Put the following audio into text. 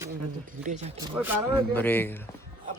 Break.